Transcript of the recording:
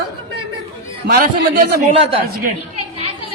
महाराष्ट्रामध्ये बोला आता.